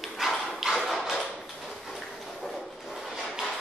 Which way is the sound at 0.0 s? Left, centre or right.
Centre.